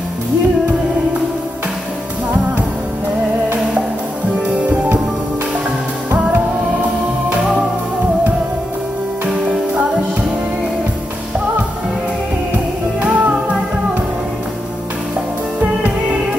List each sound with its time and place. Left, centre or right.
13.0 s music: right